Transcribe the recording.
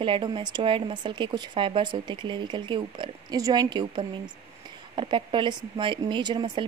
क्लेडोमेस्टोइड muscle के कुछ fibres होते हैं क्लेविकल के ऊपर, इस जॉइंट के ऊपर मीन्स। और pectoralis major muscle.